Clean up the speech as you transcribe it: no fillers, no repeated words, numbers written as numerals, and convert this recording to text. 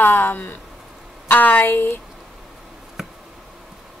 I